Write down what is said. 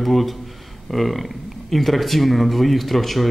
Будут интерактивны на двоих-трех человек.